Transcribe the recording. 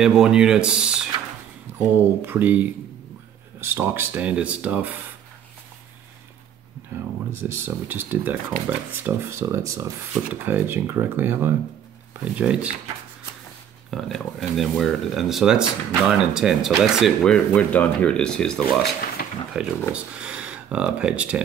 Airborne units, all pretty stock standard stuff. Now, what is this? So we just did that combat stuff. So that's, I've flipped a page incorrectly, have I? Page 8. Oh, now, and then and so that's 9 and 10. So that's it. We're done. Here it is. Here's the last page of rules. Page 10.